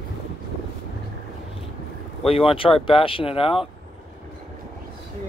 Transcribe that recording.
Well, you want to try bashing it out?